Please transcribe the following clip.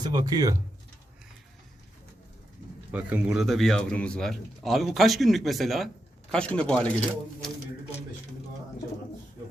Bakıyor. Bakın burada da bir yavrumuz var. Abi bu kaç günlük mesela? Kaç günde bu hale geliyor? 10 günlük, 15 günlük anca vardır. Yok.